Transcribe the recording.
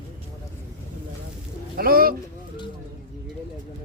Hello.